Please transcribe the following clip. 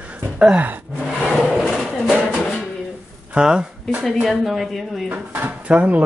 He said no idea who he is. Huh? He said he has no idea who he is. Tell him to look.